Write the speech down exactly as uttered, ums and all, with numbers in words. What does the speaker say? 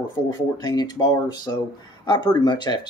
Four fourteen inch bars, so I pretty much have to